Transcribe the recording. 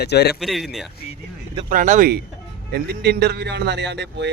ചൊരപ്പിലിരുന്നയാ. ഇത് പ്രണവ് എന്തിന്റെ ഇന്റർവ്യൂ ആണെന്ന് അറിയാണ്ട് പോയി.